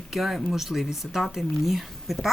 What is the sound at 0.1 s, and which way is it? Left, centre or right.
Speech, centre.